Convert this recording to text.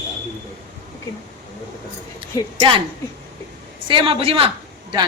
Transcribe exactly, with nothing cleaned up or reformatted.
ಓಕೆನಾ? Done. ಸೇಮಾ ಬುಜಿಮಾ, done.